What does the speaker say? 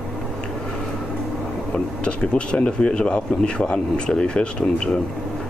Und das Bewusstsein dafür ist überhaupt noch nicht vorhanden, stelle ich fest. Und